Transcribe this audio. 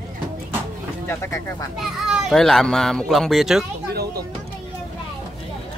Xin chào tất cả các bạn. Phải làm một lon bia trước.